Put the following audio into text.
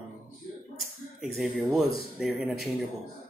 Xavier Woods, they are interchangeable.